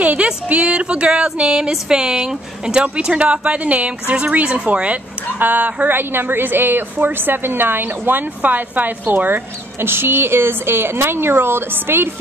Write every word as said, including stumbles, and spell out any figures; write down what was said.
Okay, this beautiful girl's name is Fang, and don't be turned off by the name because there's a reason for it. Uh, her I D number is a four seven nine one five five four, and she is a nine-year-old spayed